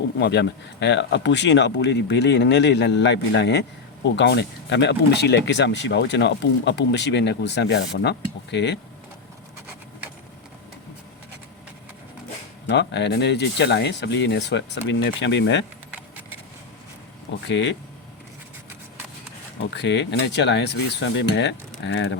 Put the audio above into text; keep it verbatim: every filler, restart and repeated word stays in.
ဥပမာပြမယ်အဲအပူရှိရင်တော့အပူလေးဒီဘေးလေးနည်းနည်းလေးလိုက်ပြီးလိုက်ရင်ပိုကောင်းတယ်ဒါပေမဲ့အပူမရှိလဲကိစ္စမရှိပါဘူး။ကျွန်တော်အပူအပူမရှိဘဲနဲ့ခုစမ်းပြတာပေါ့နော်။ Okay နော်အဲနည်းနည်းလေးကျက်လိုက်ရင်စပလီနဲ့ဆွဲစပလီနဲ့ဖြန်းပေးမယ်။ Okay Okay နည်းနည်းကျက်လိုက်ရင်စပီဆွဲပေးမယ်အဲဒီ